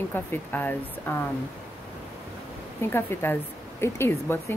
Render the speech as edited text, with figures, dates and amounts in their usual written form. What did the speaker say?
Think of it as it is, but think